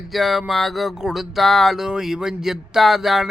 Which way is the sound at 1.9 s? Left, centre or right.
Centre.